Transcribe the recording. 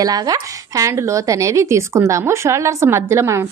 ఇలాగా హ్యాండ్ లోత్ అనేది తీసుకుందాము. షోల్డర్స్ మధ్యలో మనం